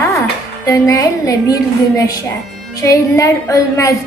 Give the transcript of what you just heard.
Dönerle bir güneşe. Şehirler ölmez.